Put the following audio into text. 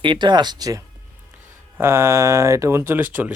এটা আসছে, এটা 39-40।